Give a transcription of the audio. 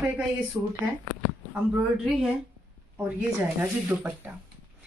रुपये का ये सूट है, एम्ब्रॉयडरी है और ये जाएगा जी दुपट्टा।